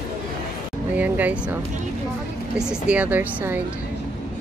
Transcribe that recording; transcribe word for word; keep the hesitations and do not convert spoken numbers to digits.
Ayan guys, oh. This is the other side.